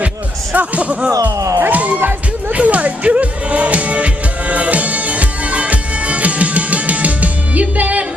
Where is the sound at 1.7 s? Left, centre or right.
Right.